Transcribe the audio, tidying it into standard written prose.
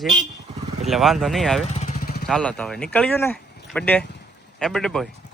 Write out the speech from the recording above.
છે, એટલે વાંધો નહીં આવે. ચાલો તો હવે નીકળ્યો ને બર્થડે, હે બર્થડે બોય.